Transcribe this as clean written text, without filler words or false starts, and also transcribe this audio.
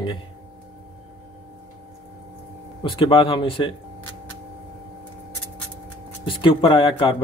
उसके बाद हम इसे इसके ऊपर आया कार्बन।